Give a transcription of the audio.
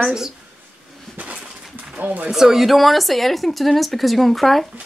Oh my god. So you don't want to say anything to Deniz because you're going to cry?